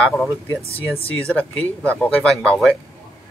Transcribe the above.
Của nó được tiện CNC rất là kỹ và có cái vành bảo vệ.